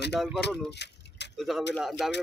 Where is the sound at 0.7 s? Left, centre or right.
Left.